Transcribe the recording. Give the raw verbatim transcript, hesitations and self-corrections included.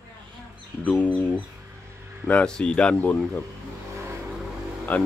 ดู หน้าสีด้านบนครับ อัน